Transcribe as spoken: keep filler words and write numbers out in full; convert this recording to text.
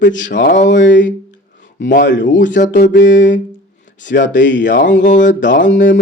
Печалей, молюся тобі, святий Янголе, даний.